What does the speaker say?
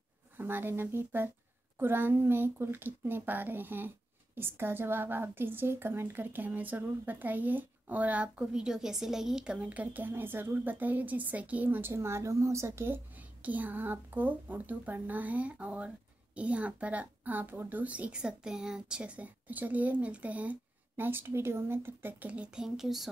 हमारे नबी पर कुरान में कुल कितने पारे हैं? इसका जवाब आप दीजिए, कमेंट करके हमें ज़रूर बताइए। और आपको वीडियो कैसी लगी, कमेंट करके हमें ज़रूर बताइए, जिससे कि मुझे मालूम हो सके कि हाँ, आपको उर्दू पढ़ना है और यहाँ पर आप उर्दू सीख सकते हैं अच्छे से। तो चलिए, मिलते हैं नेक्स्ट वीडियो में, तब तक के लिए thank you so.